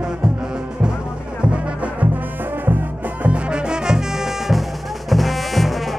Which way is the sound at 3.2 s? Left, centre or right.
Right.